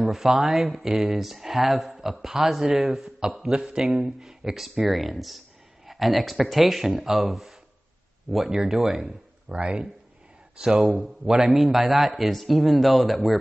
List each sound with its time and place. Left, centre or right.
0.1 s speech: centre
2.7 s speech: centre
3.0 s speech: centre
9.0 s speech: right; by 13.4 s centre